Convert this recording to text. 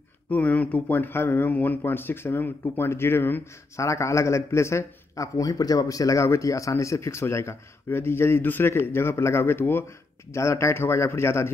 2 mm, 2.5 mm, 1.6 mm, 2.0 mm सारा का अलग अलग प्लेस है। आप वहीं पर जब आप इसे लगाओगे तो ये आसानी से फिक्स हो जाएगा। यदि दूसरे के जगह पर लगाओगे तो वो ज़्यादा टाइट होगा या फिर ज़्यादा।